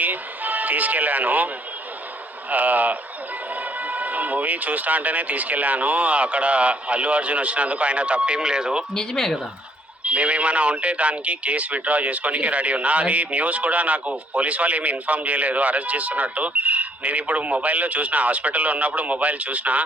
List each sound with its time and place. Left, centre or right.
0.0 s speech: right
2.5 s speech: right; by 8.8 s centre
8.9 s speech: centre
10.0 s speech: right